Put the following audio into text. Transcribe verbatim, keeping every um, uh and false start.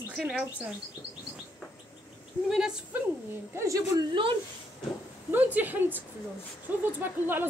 بخيم عاوتاني، اللوينات فنين، كنجيبوا اللون لون تيحنتك في اللون. شوفوا تبارك الله على.